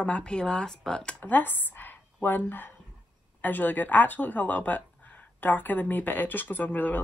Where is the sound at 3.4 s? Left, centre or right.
Left.